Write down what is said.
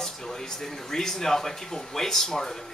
Possibilities. They've been reasoned out by people way smarter than me.